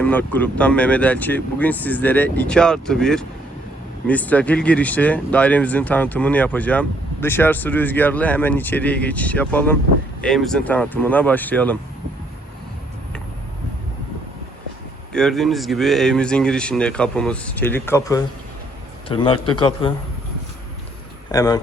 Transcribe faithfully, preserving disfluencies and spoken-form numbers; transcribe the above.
Emlak Grup'tan Mehmet Elçi. Bugün sizlere iki artı bir müstakil girişli dairemizin tanıtımını yapacağım. Dışarısı rüzgarlı, hemen içeriye geçiş yapalım. Evimizin tanıtımına başlayalım. Gördüğünüz gibi evimizin girişinde kapımız çelik kapı, tırnaklı kapı. Hemen